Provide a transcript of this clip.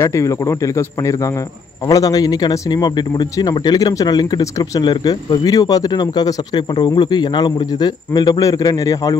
டிவியில் கூட டெலிகாஸ்ட் பண்ணியிருந்தாங்க. அவ்வளோதாங்க, இன்னைக்கான சினிமா அப்டேட் முடிச்சு. நம்ம Telegram channel link டிஸ்கிரிப்ஷனில் இருக்குது. இப்போ வீடியோ பார்த்துட்டு நமக்காக சப்ஸ்கிரைப் பண்ணுற உங்களுக்கு என்னால் முடிஞ்சது. தமிழ் டபுள் இருக்கிற நிறைய ஹாலிவுட்.